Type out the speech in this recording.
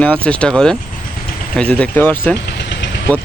নেওয়ার চেষ্টা করেন। এই যে দেখতে পাচ্ছেন।